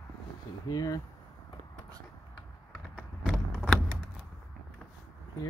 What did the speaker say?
Goes in here. Here.